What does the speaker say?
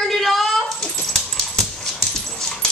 It off.